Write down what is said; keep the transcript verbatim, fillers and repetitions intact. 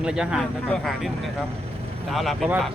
ระยะห่างนะครับ ก็ห่างนิดนึงนะครับแต่เอาละ เพราะว่า